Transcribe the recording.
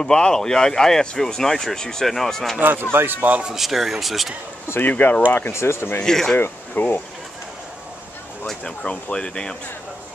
Bottle. Yeah, I asked if it was nitrous. You said no, it's not nitrous. No, it's a bass bottle for the stereo system. So you've got a rocking system in here too. Cool. I like them chrome-plated amps.